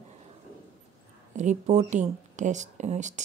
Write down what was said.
Reporting.